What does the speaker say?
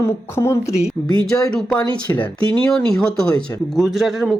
মুখ্যমন্ত্রী বিজয় রূপানী ছিলেন, তিনিও নিহত হয়েছেন। গুজরাটের।